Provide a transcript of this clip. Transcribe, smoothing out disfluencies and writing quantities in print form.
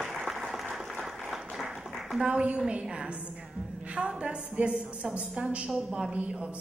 Now you may ask, how does this substantial body of